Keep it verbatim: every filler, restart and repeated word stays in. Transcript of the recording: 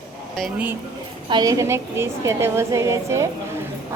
হয়নি। আর এখানে ক্রিস খেতে বসে গেছে।